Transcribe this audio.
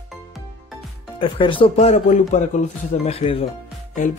Ευχαριστώ πάρα πολύ που παρακολουθήσατε μέχρι εδώ.